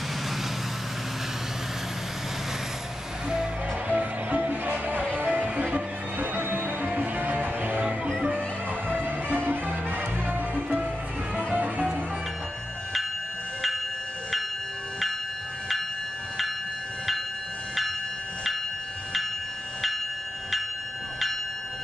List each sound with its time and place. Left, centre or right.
3.9 s music: right
10.2 s music: right